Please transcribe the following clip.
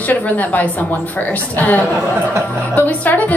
Should have run that by someone first. But we started